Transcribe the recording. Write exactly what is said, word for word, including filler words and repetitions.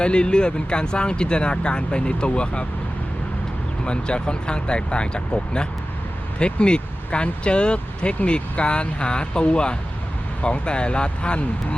ได้เรื่อยๆ เป็นการสร้างจินตนาการไปในตัวครับ มันจะค่อนข้างแตกต่างจากกบนะ เทคนิคการ jerk เทคนิคการหาตัวของแต่ละท่าน